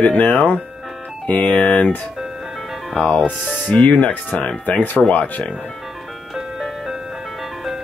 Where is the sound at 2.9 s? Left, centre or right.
Left.